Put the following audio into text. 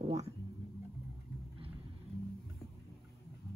1.